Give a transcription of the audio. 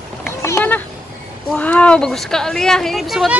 Gimana? Wow, bagus sekali ya ini pesawatnya.